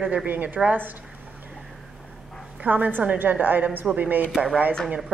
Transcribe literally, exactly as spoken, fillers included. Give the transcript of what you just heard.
They're being addressed. Comments on agenda items will be made by rising and